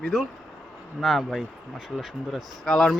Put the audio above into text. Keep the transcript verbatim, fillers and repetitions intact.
মৃদুল? না ভাই, মাশাআল্লাহ সুন্দর আছে। কালার।